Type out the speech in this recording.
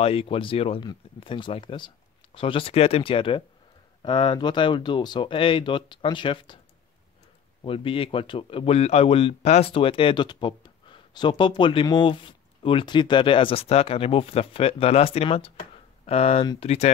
I equals 0 and things like this. So just create empty array. And what I will do, so a dot unshift will be equal to, I will pass to it a dot pop. So pop will treat the array as a stack and remove the last element and